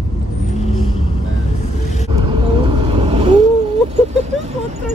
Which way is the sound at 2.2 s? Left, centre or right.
Centre.